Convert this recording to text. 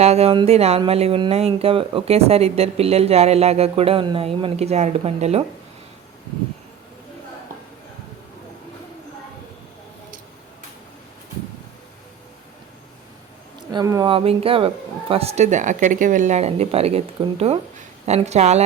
లాగా ఉంది, నార్మల్గా ఉన్నాయి. ఇంకా ఒకేసారి ఇద్దరు పిల్లలు జారేలాగా కూడా ఉన్నాయి మనకి జారుడు బండలు. మా బాబు ఇంకా ఫస్ట్ అక్కడికే వెళ్ళాడండి పరిగెత్తుకుంటూ. దానికి చాలా.